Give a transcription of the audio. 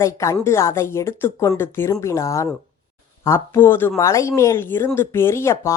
கண்டு அதை எடுத்துக்கொண்டு திரும்பினான். அப்போது மலை மேல் இருந்து பெரிய.